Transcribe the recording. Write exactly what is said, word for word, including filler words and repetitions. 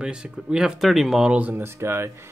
Basically, we have thirty models in this guy.